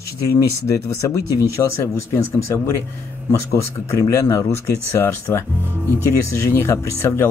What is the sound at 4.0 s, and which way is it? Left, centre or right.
Speech, left.